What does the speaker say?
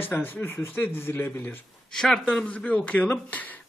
Tanesi üst üste dizilebilir? Şartlarımızı bir okuyalım.